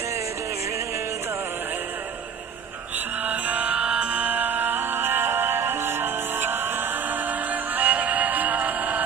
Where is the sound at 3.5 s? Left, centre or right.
Right.